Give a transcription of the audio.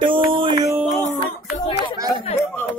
To you.